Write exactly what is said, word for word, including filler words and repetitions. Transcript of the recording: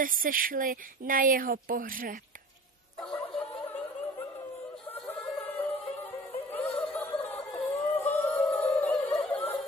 Sešli na jeho pohřeb.